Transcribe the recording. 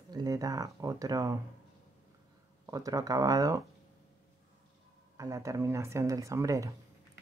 Le da otro acabado a la terminación del sombrero.